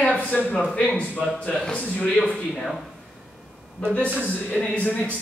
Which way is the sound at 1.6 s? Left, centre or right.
Centre.